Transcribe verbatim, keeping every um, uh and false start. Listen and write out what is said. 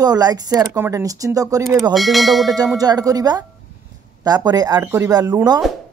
ଆଉ like, share, comment ନିଶ୍ଚିନ୍ତ କରିବେ। ଏବେ ହଳଦୀ ଗୁଣ୍ଡ ଗୋଟେ ଚାମଚ ଆଡ଼୍ କରିବା। ତାପରେ ଆଡ଼୍ କରିବା ଲୁଣ।